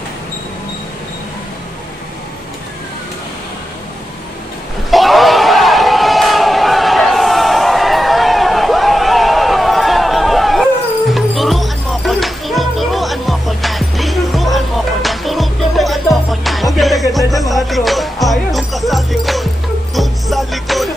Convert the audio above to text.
Turuan mo ko niyan, turuan mo ko niyan, turuan mo ko niyan, turuan mo ko niyan. Ang ganda-ganda niya, mga tropa. Ayos. Doon ka sa likod, doon sa likod.